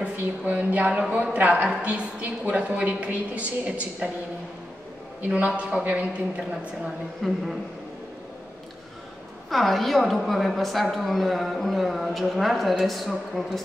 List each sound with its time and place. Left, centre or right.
0.0 s a woman's voice: right
5.3 s a woman's voice: right
7.2 s a woman's voice: centre
9.5 s a woman's voice: centre